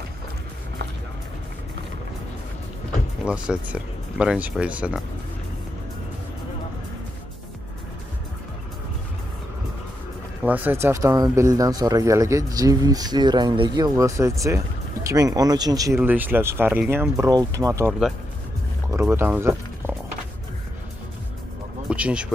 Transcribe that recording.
Lacetti birinchi pozitsiyadan. Lacetti avtomobilidan so'raganligi GVC rangdagi Lacetti 2013-yilda ishlab chiqarilgan 1.6 motorda ko'rib o'tamiz. 3.